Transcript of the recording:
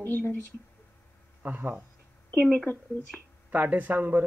Energy. हा. Chemical energy. Tate, सांग बरं.